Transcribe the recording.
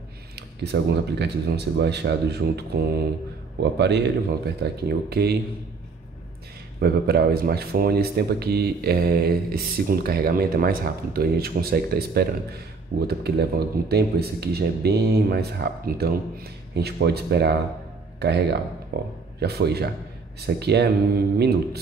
Aqui são alguns aplicativos vão ser baixados junto com o aparelho. Vamos apertar aqui em OK. Vai preparar o smartphone. Esse tempo aqui, esse segundo carregamento é mais rápido, então a gente consegue estar esperando. O outro é porque leva algum tempo, esse aqui já é bem mais rápido, então a gente pode esperar carregar. Ó, já foi já. Isso aqui é minutos.